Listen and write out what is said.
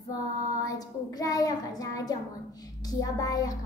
Vagy ugráljak az ágyamon, kiabáljak.